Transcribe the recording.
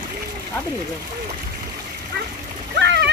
Abriram.